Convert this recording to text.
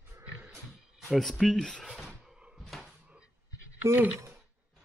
Og spist.